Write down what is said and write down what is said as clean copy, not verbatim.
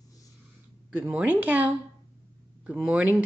Good morning, cow. Good morning,